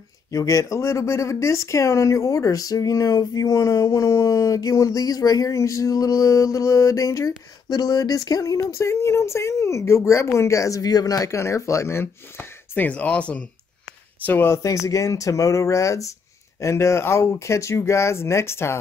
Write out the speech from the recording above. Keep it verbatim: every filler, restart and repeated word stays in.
You'll get a little bit of a discount on your order. So, you know, if you wanna wanna uh, get one of these right here, you can see a little, uh, little uh, danger, little uh, discount. You know what I'm saying? You know what I'm saying? Go grab one, guys, if you have an Icon Airflite, man. This thing is awesome. So, uh, thanks again to Motorads, and uh, I will catch you guys next time.